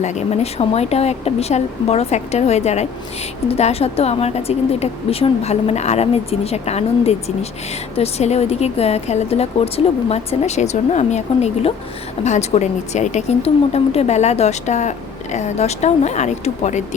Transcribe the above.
লাগে, মানে সময়টাও একটা বিশাল বড় ফ্যাক্টর হয়ে দাঁড়ায়, কিন্তু তা সত্ত্বেও আমার কাছে কিন্তু এটা ভীষণ ভালো, মানে আরামের জিনিস, একটা আনন্দের জিনিস। তো ছেলে ওইদিকে খেলাধুলা করছিলো, ঘুমাচ্ছে না, সেজন্য আমি এখন এগুলো ভাঁজ করে নিচ্ছি। আর এটা কিন্তু মোটামুটি বেলা 10টাও নয়, আর একটু পরের দিক।